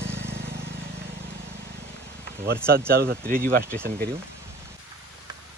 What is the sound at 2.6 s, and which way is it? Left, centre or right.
Speech, right.